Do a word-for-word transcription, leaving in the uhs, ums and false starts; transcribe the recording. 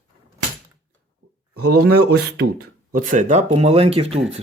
Головне ось тут. Оце, да, по маленькій втулці.